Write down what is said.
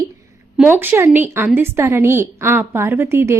మోక్షాన్ని అందిస్తారని ఆ పార్వతీదేవి.